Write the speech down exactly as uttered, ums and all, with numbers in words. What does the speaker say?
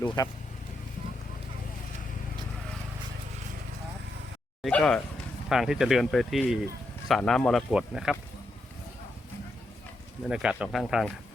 ดูครับ นี่ก็ทางที่จะเดินไปที่สระน้ำมรกตนะครับ บรรยากาศสองข้างทาง